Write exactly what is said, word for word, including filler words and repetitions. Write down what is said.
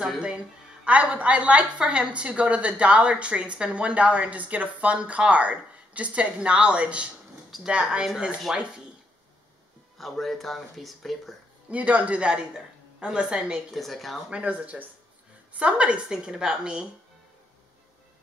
Something. I would. I like for him to go to the Dollar Tree and spend one dollar and just get a fun card, just to acknowledge that I am his wifey. I'll write it down on a piece of paper. You don't do that either, unless I make you. Does that count? My nose itches. Somebody's thinking about me.